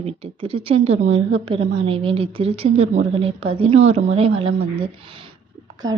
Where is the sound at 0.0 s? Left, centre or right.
Right.